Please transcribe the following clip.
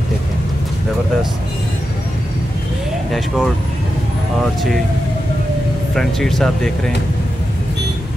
देखें, ज़बरदस्त डैशबोर्ड और जी फ्रंट सीट्स आप देख रहे हैं।